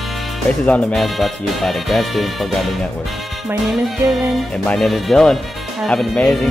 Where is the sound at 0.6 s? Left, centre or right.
Centre.